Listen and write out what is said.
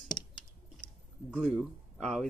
Glue. Always.